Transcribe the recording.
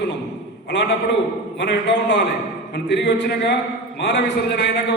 అలాంటప్పుడు మనం ఎట్లా ఉండాలి? మనం తిరిగి వచ్చినాక మాల విసర్జన అయినాక.